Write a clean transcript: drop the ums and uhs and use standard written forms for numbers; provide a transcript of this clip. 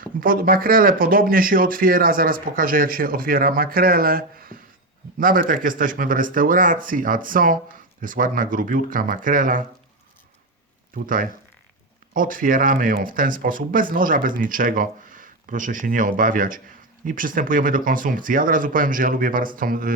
Makrele podobnie się otwiera. Zaraz pokażę, jak się otwiera makrele. Nawet jak jesteśmy w restauracji, a co? To jest ładna, grubiutka makrela. Tutaj otwieramy ją w ten sposób, bez noża, bez niczego. Proszę się nie obawiać. I przystępujemy do konsumpcji. Ja od razu powiem, że ja lubię warstwą.